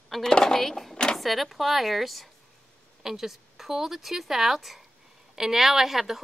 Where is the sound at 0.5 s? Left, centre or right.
Centre.